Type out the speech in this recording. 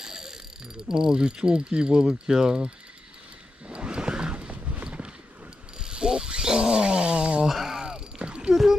Abi çok iyi balık ya. Hoppa. Görüyor.